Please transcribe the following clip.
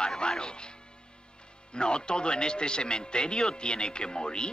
Bárbaro. No todo en este cementerio tiene que morir.